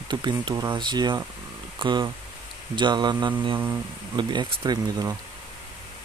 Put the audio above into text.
Itu pintu rahasia ke jalanan yang lebih ekstrim gitu loh.